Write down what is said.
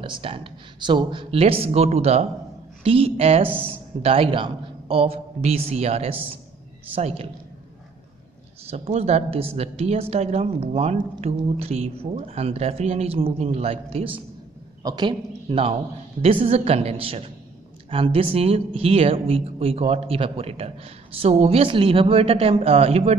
Understand. So let's go to the TS diagram of VCRS cycle. Suppose that this is the TS diagram, 1 2 3 4, and the refrigerant is moving like this. Okay, now this is a condenser and this is here we got evaporator. So obviously evaporator